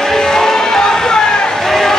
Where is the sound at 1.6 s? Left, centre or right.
Centre.